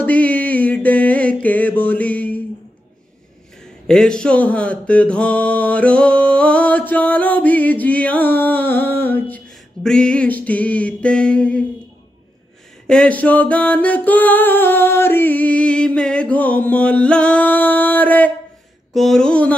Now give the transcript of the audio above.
যদি ডেকে বলি, এসো হাত ধরো চলো ভিজি আজ বৃষ্টিতে, এসো গান করি মেঘ মল্লারে করুণা।